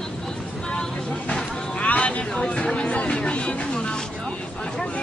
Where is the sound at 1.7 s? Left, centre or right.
Left.